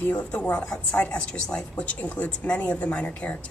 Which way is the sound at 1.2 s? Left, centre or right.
Centre.